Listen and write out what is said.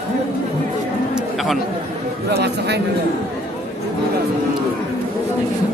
এখন।